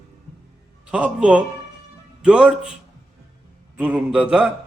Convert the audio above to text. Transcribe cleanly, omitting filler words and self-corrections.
Tablo 4 durumda da.